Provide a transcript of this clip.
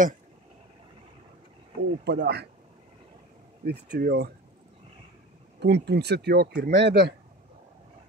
U, pa da. Vidite vi ovo. Pun puncati okvir meda.